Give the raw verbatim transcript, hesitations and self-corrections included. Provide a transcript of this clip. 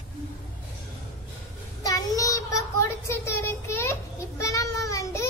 தண்ணி இப்ப குடிச்சிட்டு இருக்கு. இப்ப நம்ம வந்து.